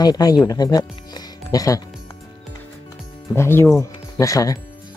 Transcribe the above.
ได้อยู่นะคะเพื่อน นะคะ ได้อยู่นะคะ